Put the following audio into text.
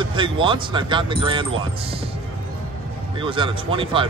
The pig once, and I've gotten the grand once. I think it was at a 25.